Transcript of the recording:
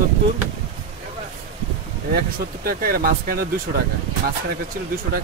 170 টাকা, এটা মাঝখানে 200 টাকা, মাঝখানে একটা ছিল 200 টাকা।